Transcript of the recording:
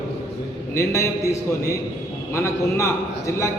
నిర్ణయం తీసుకొని మనకున్న జిల్లా.